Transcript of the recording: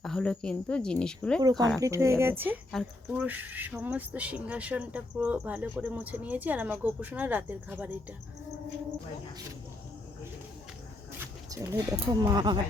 তাহলে কিন্তু জিনিসগুলো পুরো কমপ্লিট হয়ে গেছে। আর পুরো সমস্ত সিংহাসনটা পুরো ভালো করে মুছে নিয়েছি। আর আমার গোপুসোনার রাতের খাবার এটা। চলো দেখো মা।